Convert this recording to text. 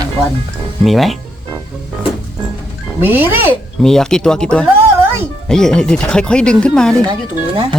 ก่อน มีไหม มีดิ มีอะกี่ตัวกี่ตัว เบลอเลย เฮ้ยเดี๋ยวค่อยๆดึงขึ้นมาดิ นะอยู่ตรงนี้นะ